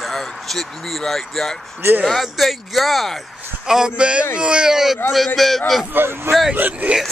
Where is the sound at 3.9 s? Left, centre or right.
Right.